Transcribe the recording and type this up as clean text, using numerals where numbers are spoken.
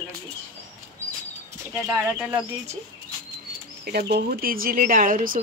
ଲଗେଇଛି, ଏଇଟା ଡାଳଟା ଲଗେଇଛି। ଏଇଟା ବହୁତ ଇଜିଲି ଡାଳରୁ ସବୁ।